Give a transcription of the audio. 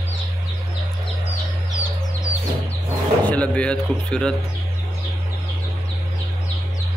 माशाअल्लाह बेहद खूबसूरत।